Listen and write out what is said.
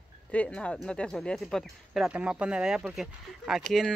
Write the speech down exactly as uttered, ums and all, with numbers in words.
Sí, no, no te asolías, sí, pues, espérate, me voy a poner allá porque aquí no.